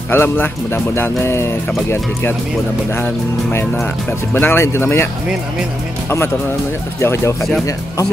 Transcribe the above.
Kalem lah, mudah-mudahan kebagian tiket, mudah-mudahan mainnya Persib menang lah inti namanya. Amin, amin, amin. Om, hatur nuhun terus jauh-jauh ka dieu nya. Om.